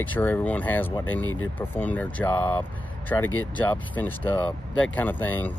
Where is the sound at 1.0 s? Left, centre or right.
Left.